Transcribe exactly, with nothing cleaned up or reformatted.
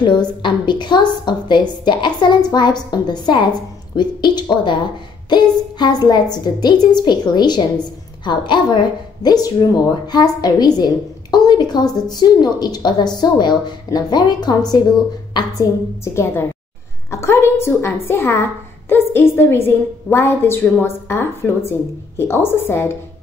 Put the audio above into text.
Close, and because of this, their excellent vibes on the set with each other, this has led to the dating speculations. However, this rumor has arisen only because the two know each other so well and are very comfortable acting together. According to Ahn Se-ha, this is the reason why these rumors are floating. He also said